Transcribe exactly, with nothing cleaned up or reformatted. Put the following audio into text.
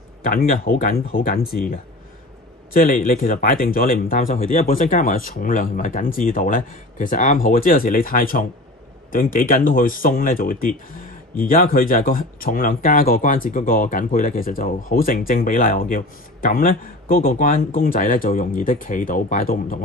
緊嘅，好緊好緊緻嘅。即係你你其實擺定咗，你唔擔心佢跌，因為本身加埋重量同埋緊緻度咧，其實啱好嘅。即係有時你太重，等幾緊都可以鬆咧，就會跌。而家佢就係個重量加個關節嗰個緊配咧，其實就好成正比例，我叫咁咧，嗰個關公仔咧就容易得企到，擺到唔同。